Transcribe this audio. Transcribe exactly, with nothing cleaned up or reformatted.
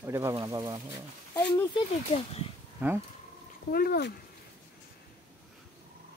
ওইটা পারবো না, পারবো না, পারবো না। এই নিচে দিতে। হ্যাঁ। কোন বাবা?